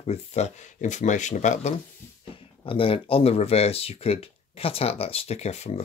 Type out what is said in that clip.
with information about them. And then on the reverse, you could cut out that sticker from the